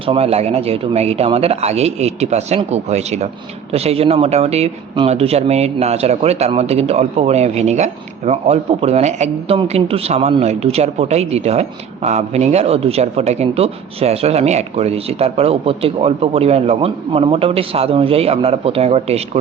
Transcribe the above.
সময় লাগে না, যেহেতু ম্যাগিটা আমাদের আগেই 80% কুক হয়েছিল। তো সেই জন্য মোটামুটি 2-4 মিনিট নাড়াচাড়া করে তার মধ্যে কিন্তু অল্প পরিমাণে ভিনিগার এবং অল্প পরিমাণে, একদম কিন্তু সামান্যই 2-4 ফোঁটাই দিতে হয় ভিনিগার ও 2-4 ফোঁটা কিন্তু সয়া সস আমি অ্যাড করে দিচ্ছি। তারপরে উপর থেকে অল্প পরিমাণে লবণ, মানে মোটামুটি স্বাদ অনুযায়ী আপনারা প্রথমে একবার টেস্ট করে।